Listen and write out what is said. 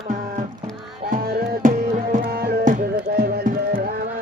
Parvati.